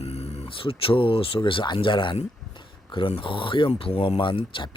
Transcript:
수초 속에서 안 자란 그런 허연 붕어만 잡히.